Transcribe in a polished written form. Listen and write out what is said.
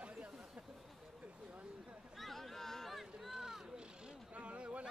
No, igual.